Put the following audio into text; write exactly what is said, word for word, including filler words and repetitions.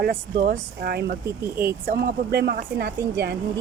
Alas dos ay mag-T T eight. So, ang mga problema kasi natin dyan, hindi